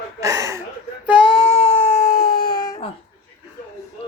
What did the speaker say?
Be. Al.